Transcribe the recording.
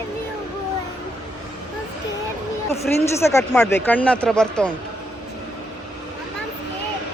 Fringe ಸಹ cut ಮಾಡ್ಬೇಕು, ಕಣ್ಣ ಹತ್ರ ಬರ್ತಾ ಉಂಟು.